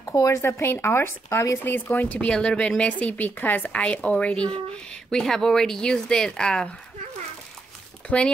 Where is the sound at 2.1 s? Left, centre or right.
Centre.